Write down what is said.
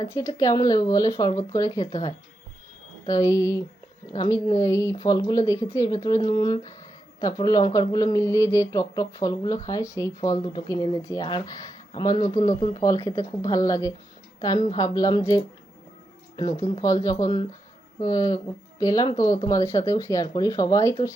আচ্ছা, এটা কেমন লেবু বলে শরবত করে খেতে হয়। তো এই আমি এই ফলগুলো দেখেছি, এর ভেতরে নুন তারপরে লঙ্কারগুলো মিলিয়ে যে টক টক ফলগুলো খায়, সেই ফল দুটো কিনে এনেছি। আর আমার নতুন নতুন ফল খেতে খুব ভালো লাগে। তা আমি ভাবলাম যে নতুন ফল যখন পেলাম তো তোমাদের সাথেও শেয়ার করি। সবাই তো।